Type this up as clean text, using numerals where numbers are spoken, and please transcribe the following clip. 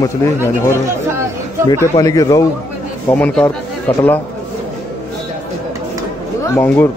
मछली यानी और मीठे पानी की रहू, कॉमन कार्प, कटला, मांगूर।